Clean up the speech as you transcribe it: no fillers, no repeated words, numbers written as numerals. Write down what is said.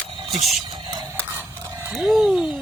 Woo!